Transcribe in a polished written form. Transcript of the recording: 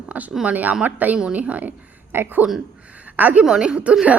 মানে আমার তাই মনে হয় এখন, আগে মনে হতো না।